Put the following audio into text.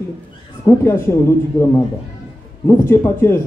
Skupia się ludzi gromada. Mówcie pacierze.